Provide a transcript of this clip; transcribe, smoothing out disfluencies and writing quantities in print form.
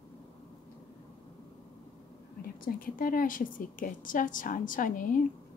어렵지 않게 따라 하실 수 있겠죠? 천천히.